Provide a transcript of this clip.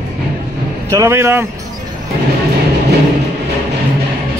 चलो भाई राम।